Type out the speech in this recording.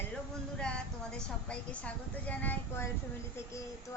Hello বন্ধুরা, তোমাদের সবাইকে স্বাগত জানাই কয়েল ফ্যামিলি থেকে। তো।